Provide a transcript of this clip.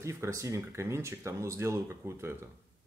Красивенько каминчик, там, ну, сделаю какую-то это.